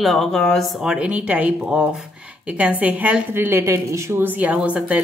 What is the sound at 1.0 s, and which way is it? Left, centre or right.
Speech, right.